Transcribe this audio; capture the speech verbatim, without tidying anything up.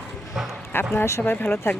আপনারা সবাই ভালো থাকবেন।